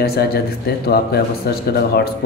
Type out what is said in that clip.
ऐसा आ जा सकते हैं। तो आपको यहाँ पर सर्च करना होगा हॉटस्पॉट।